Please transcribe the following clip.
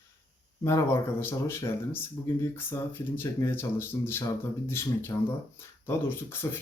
Merhaba arkadaşlar, hoş geldiniz. Bugün bir kısa film çekmeye çalıştım dışarıda, bir dış mekanda. Daha doğrusu kısa